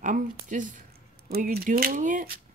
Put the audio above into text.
When you're doing it,